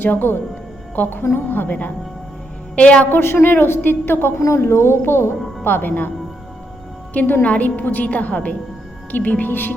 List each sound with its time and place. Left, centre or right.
0.0 s a woman's voice: left
1.2 s a woman's voice: left
1.5 s a woman's voice: left
2.7 s a woman's voice: left
3.1 s a woman's voice: left
5.6 s a woman's voice: left
7.1 s a woman's voice: left